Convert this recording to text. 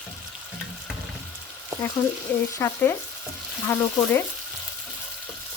এখন এর সাথে ভালো করে।